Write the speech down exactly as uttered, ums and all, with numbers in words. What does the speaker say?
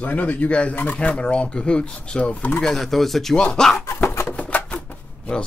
I know that you guys and the cameraman are all in cahoots, so for you guys, I throw this at you all. Ha! What else?